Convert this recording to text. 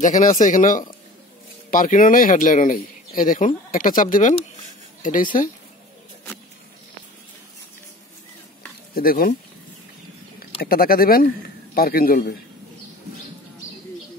যেখানে আছে এখানে পার্কিংও নেই, হেডলাইটও নেই। এই দেখুন, একটা চাপ দিবেন, এটা হচ্ছে, এই দেখুন একটা ধাক্কা দিবেন, পার্কিং জ্বলবে।